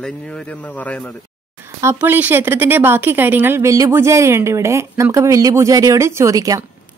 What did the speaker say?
കലഞ്ഞൂരെന്ന് പറയുന്നത്. അപ്പോൾ ഈ ക്ഷേത്രത്തിന്റെ ബാക്കി കാര്യങ്ങൾ വലിയ പൂജാരിയുണ്ട് ഇവിടെ. നമുക്കപ്പോൾ വലിയ പൂജാരിയോട് ചോദിക്കാം.